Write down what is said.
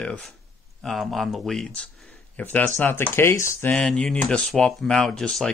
On the leads. If that's not the case, then you need to swap them out just like